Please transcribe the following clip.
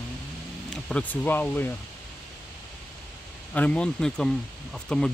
Працювали ремонтником автомобіля.